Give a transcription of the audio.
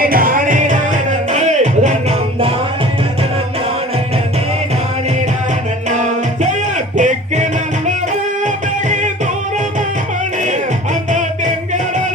நானே நானே தன்னம் தானே நானே நானே நானே. தெற்கு நல்லவா வெகு தூரமாமணி அந்த தென்கடல்.